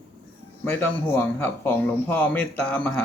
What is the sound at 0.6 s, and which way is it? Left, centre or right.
Speech, centre.